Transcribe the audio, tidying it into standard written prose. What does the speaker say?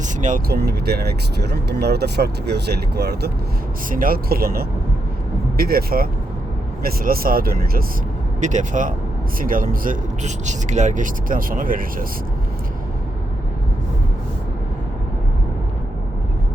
Sinyal kolunu bir denemek istiyorum. Bunlarda farklı bir özellik vardı. Sinyal kolonu bir defa mesela sağa döneceğiz. Bir defa sinyalimizi düz çizgiler geçtikten sonra vereceğiz.